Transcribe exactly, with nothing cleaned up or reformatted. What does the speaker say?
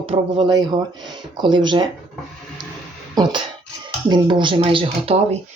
Пробувала його, коли вже от він був вже майже готовий.